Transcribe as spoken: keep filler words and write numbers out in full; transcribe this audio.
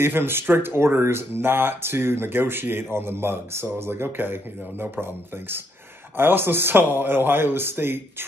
Gave him strict orders not to negotiate on the mug. So I was like, okay, you know, no problem, thanks. I also saw an Ohio State